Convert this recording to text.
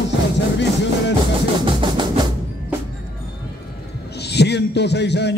Al servicio de la educación. 106 años.